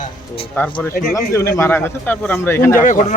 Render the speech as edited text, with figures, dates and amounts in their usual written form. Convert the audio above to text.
তো তারপরে শুনলাম যে উনি মারা গেছে। তারপর আমরা এখানে আসলাম।